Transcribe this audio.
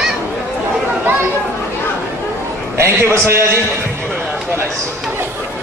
Thank you, Basavaiah ji.